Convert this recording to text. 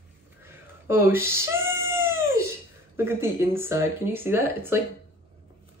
Oh, sheesh! Look at the inside. Can you see that? It's like